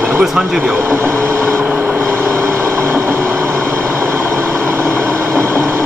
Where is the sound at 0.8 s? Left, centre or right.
Right.